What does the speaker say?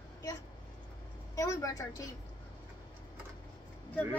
Yeah. And we brush our teeth.